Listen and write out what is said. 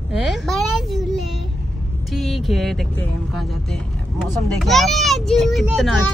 हैं? बड़े झूले। ठीक है, देखते हैं हम कहाँ जाते हैं। मौसम देखें आप कितना।